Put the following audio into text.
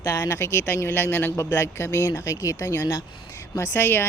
Nakikita nyo lang na nagba-vlog kami, nakikita nyo na masaya.